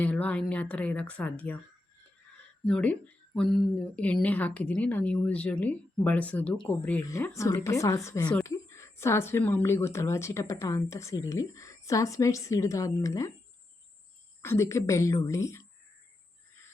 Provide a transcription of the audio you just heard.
ಅಲ್ವಾ, ಇನ್ಯಾವ ಥರ ಇರೋಕ್ಕೆ ಸಾಧ್ಯ? ನೋಡಿ, ಒಂದು ಎಣ್ಣೆ ಹಾಕಿದ್ದೀನಿ. ನಾನು ಯೂಶ್ವಲಿ ಬಳಸೋದು ಕೊಬ್ಬರಿ ಎಣ್ಣೆ. ಸ್ವಲ್ಪ ಸಾಸಿವೆ ಹಾಕಿ, ಸಾಸಿವೆ ಮಾಮೂಲಿ ಗೊತ್ತಲ್ವ, ಚಿಟಪಟ ಅಂತ ಸಿಡಿಲಿ. ಸಾಸಿವೆ ಸಿಡಿದಾದ್ಮೇಲೆ ಅದಕ್ಕೆ ಬೆಳ್ಳುಳ್ಳಿ.